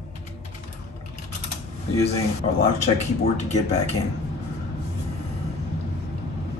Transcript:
Using our Logitech keyboard to get back in.